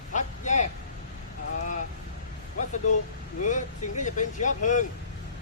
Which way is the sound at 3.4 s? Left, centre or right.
Left.